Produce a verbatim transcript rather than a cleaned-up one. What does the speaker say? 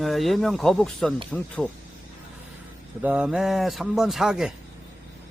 예명 거북선 중투, 그 다음에 삼 번 사계.